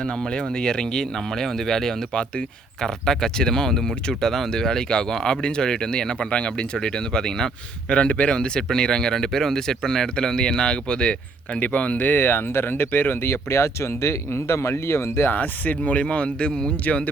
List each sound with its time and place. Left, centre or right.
0.0 s speech: centre
8.3 s speech: centre; by 15.3 s left
15.3 s speech: left; by 16.7 s centre